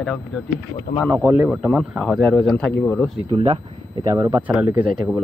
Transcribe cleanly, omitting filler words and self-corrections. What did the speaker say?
ভিডিঅ'টি বৰ্তমান অকলে, বৰ্তমান কাষতে আৰু এজন থাকিব বাৰু, জিতুল দা। এতিয়া বাৰু পাঠশালালৈকে যাই থাকিব।